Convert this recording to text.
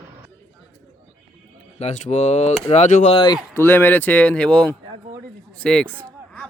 Last বল রাজু ভাই তুলে মেরেছেন এবং 6।